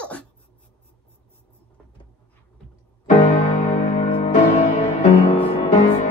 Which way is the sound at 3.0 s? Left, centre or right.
Left.